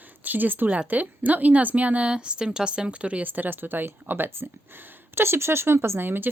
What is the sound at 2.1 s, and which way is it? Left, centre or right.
A woman's voice, centre.